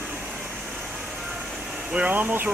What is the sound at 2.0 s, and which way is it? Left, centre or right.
Speech, right.